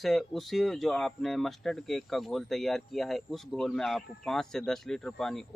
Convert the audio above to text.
उसी जो आपने मस्टर्ड केक का घोल तैयार किया है उस घोल में आप 5 से 10 लीटर पानी।